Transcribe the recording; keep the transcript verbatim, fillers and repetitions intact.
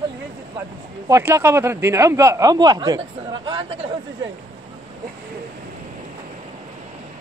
وتلاقى بدر الدين عم عم وحدك. عندك صغرى، عندك الحوت جاي.